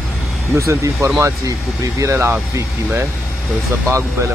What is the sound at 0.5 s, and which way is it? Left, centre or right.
Speech, right.